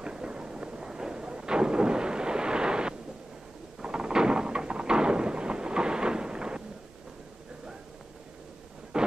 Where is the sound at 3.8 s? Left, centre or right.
Centre.